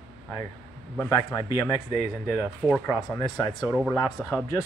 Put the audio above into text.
I went back to my BMX days and did a 4-cross on this side, so it overlaps the hub just